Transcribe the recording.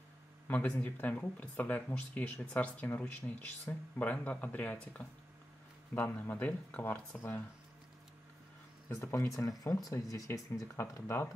Магазин VIPTime.ru представляет мужские швейцарские наручные часы бренда Adriatica. Данная модель кварцевая. Из дополнительных функций здесь есть индикатор даты.